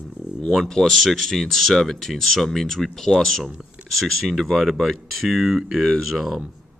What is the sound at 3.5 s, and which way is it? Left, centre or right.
Speech, centre.